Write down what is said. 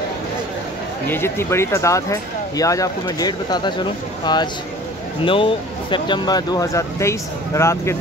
ये जितनी बड़ी तादाद है, ये आज आपको मैं डेट बताता चलूँ, आज 9 सितंबर 2023 रात के।